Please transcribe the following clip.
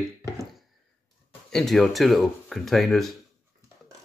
Into your two little containers.